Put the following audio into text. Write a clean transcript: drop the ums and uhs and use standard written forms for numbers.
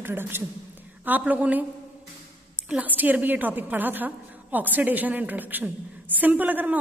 Reduction. आप लोगों ने लास्ट ईयर भी ये टॉपिक पढ़ा था, oxidation and reduction. Simple अगर मैं